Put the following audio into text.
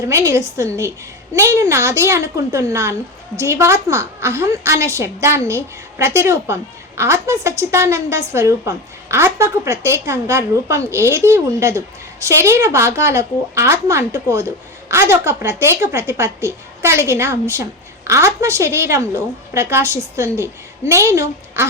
నిలుస్తుంది. నేను నాదే అనుకుంటున్నాను. జీవాత్మ అహం అనే శబ్దాన్ని ప్రతిరూపం. ఆత్మ సచ్చిదానంద స్వరూపం. ఆత్మకు ప్రత్యేకంగా రూపం ఏదీ ఉండదు. శరీర భాగాలకు ఆత్మ అంటుకోదు. అదొక ప్రత్యేక ప్రతిపత్తి కలిగిన అంశం. ఆత్మ శరీరంలో ప్రకాశిస్తుంది. నేను.